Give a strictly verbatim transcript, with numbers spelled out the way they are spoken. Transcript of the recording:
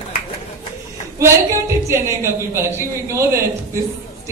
Welcome to Chennai, Kapil Patri. We know that this.